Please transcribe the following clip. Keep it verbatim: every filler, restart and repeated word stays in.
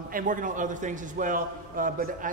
And working on other things as well. Uh, but I.